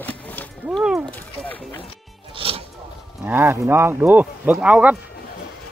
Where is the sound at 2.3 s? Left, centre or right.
Right.